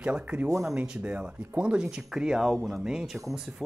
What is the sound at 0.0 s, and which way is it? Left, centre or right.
Speech, centre.